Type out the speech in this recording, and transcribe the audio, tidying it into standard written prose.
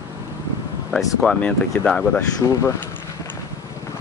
Para escoamento aqui da água da chuva.